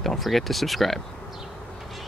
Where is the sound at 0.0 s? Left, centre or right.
Centre.